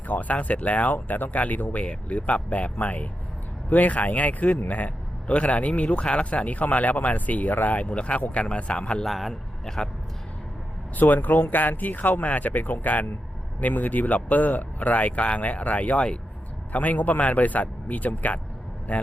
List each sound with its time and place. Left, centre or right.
0.1 s speech: left
9.0 s speech: centre
9.3 s speech: centre
10.9 s speech: left